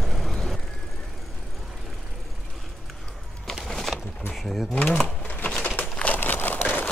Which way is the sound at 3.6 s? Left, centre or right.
Centre.